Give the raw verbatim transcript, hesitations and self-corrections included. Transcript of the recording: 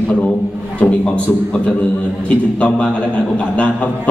เคารพจงมีความสุขความเจริญคิดถึงต้อมบ้างกันแล้วกันโอกาสหน้าถ้า